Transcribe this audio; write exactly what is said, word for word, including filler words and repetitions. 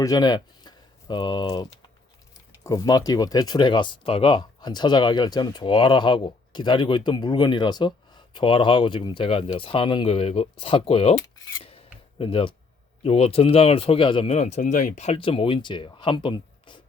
전에 어, 그 맡기고 대출해 갔었다가 안 찾아가기를 저는 좋아라 하고 기다리고 있던 물건이라서 좋아라 하고 지금 제가 이제 사는 거 샀고요. 이제 요거 전장을 소개하자면은 전장이 팔 점 오 인치예요. 한 번.